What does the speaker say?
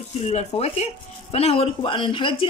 الفواكه. فأنا هوريكم بقى أنا الحاجات دي.